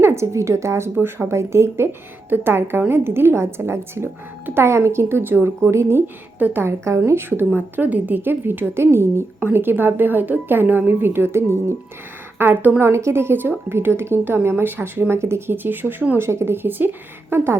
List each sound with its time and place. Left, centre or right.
0.0 s a woman's voice: right
6.4 s a woman's voice: right
6.7 s a woman's voice: right
7.1 s a woman's voice: right
12.4 s a woman's voice: right
12.8 s a woman's voice: right
16.1 s a woman's voice: right
16.6 s speech: right